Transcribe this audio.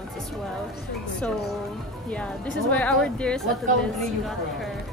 As well. So yeah, this is where our dearest Ate Liz got her.